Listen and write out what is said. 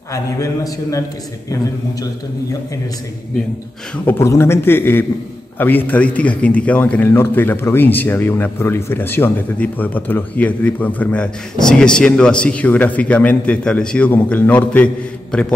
A nivel nacional que se pierden muchos de estos niños en el seguimiento. Bien. Oportunamente, había estadísticas que indicaban que en el norte de la provincia había una proliferación de este tipo de patologías, de este tipo de enfermedades. ¿Sigue siendo así geográficamente establecido como que el norte prepondera?